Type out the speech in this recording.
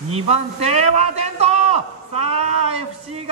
2番手は転倒。さあ FC。